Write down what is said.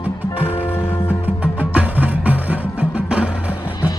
(no speech)